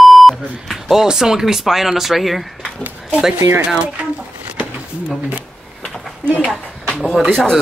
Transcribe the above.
Oh, someone could be spying on us right here. Like me right now. Oh, this house is.